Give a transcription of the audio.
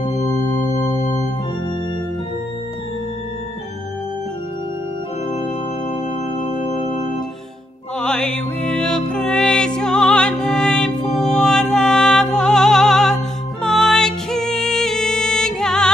I will praise your name forever, my King.